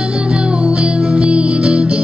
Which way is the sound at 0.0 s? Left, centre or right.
Right.